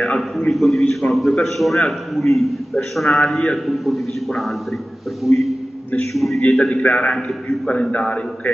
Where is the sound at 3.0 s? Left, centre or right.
Centre.